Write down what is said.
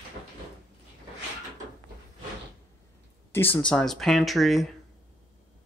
Decent sized pantry.